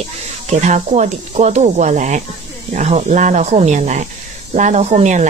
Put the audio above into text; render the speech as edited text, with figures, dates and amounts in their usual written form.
给它过渡过来，然后拉到后面来，拉到后面来。